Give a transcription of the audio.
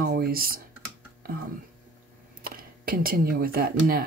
Always continue with that neck.